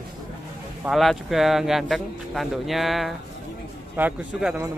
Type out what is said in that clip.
Kepala juga ganteng, tanduknya bagus juga teman-teman.